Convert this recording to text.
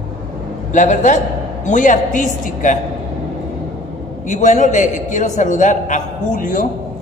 La verdad, muy artística. Y bueno, le quiero saludar a Julio.